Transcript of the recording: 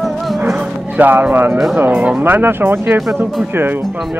شرمنده تو. من دیدم شما کیفتون کوکه، گفتم.